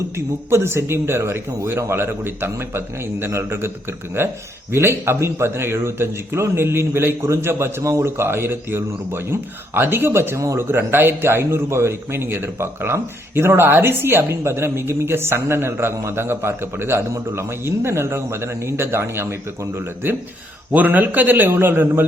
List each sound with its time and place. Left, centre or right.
0.5 s a man's voice: right
20.7 s a man's voice: right